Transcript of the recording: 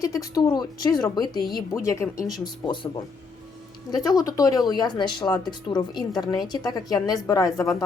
Текстуру чи зробити її будь-яким іншим способом. Для цього туторіалу я знайшла текстуру в інтернеті, так як я не збираюсь завантажувати.